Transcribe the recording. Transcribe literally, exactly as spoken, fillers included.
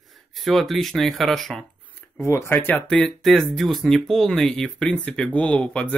Все отлично и хорошо. Вот, хотя тест дюз не полный и, в принципе, голову под